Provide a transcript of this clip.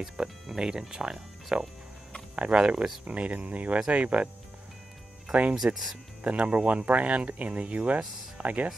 but made in China. So I'd rather it was made in the USA, but claims it's the number one brand in the US, I guess.